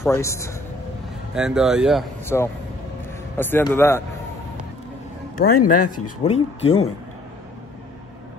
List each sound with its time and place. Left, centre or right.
0.0 s a man's voice: centre
1.3 s a man's voice: centre
5.6 s speech: left
6.2 s a man's voice: centre